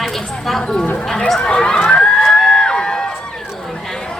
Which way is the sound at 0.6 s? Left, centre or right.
Centre.